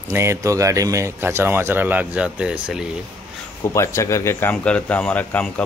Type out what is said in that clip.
नहीं तो गाड़ी में कचरा मचरा लग जाते हैं, इसलिए खूब अच्छा करके काम करता। हमारा काम का।